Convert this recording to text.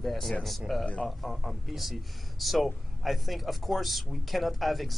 Deus Ex on PC. So I think, of course, we cannot have